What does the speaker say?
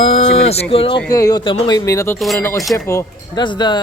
Kasi maliit lang yung School. kitchen. Okay. Oh, tamo, may natutunan ako, chef, oh. That's the